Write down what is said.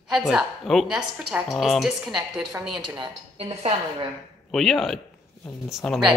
Heads up, Nest Protect is disconnected from the internet in the family room. Well, yeah, it's not on the